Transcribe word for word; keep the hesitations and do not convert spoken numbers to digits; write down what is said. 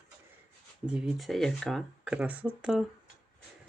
Дивіться, яка красота.